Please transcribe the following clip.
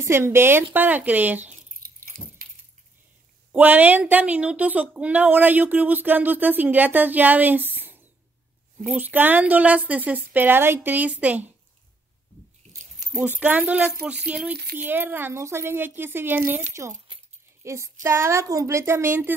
Dicen ver para creer. 40 minutos o una hora yo creo buscando estas ingratas llaves. Buscándolas desesperada y triste. Buscándolas por cielo y tierra. No sabía ya qué se habían hecho. Estaba completamente